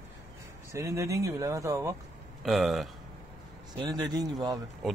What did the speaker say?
Senin dediğin gibi Levent abi bak. Senin dediğin gibi abi. O.